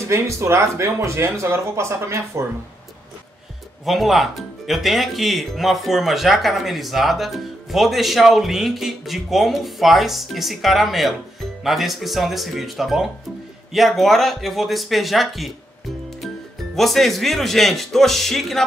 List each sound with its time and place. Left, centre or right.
0.0 s speech: right
3.8 s speech: centre
16.7 s speech: centre